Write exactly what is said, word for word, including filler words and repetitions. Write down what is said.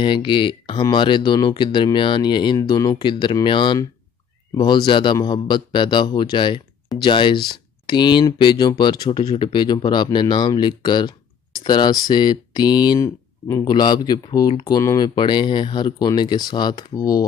हैं कि हमारे दोनों के दरमियान या इन दोनों के दरमियान बहुत ज़्यादा मोहब्बत पैदा हो जाए। जायज़। तीन पेजों पर, छोटे छोटे पेजों पर आपने नाम लिखकर इस तरह से तीन गुलाब के फूल कोनों में पड़े हैं, हर कोने के साथ वो।